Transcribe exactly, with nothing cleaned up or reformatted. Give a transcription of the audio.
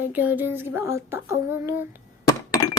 Gördüğünüz gibi altta Avon'un.